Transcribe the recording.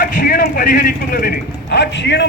ക്ഷീണം പരിഹരിക്കുന്നതിന്, ആ ക്ഷീണം.